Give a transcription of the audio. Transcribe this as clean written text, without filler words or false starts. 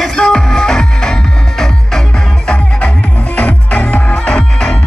(no speech)